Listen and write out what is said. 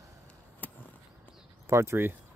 Part 3.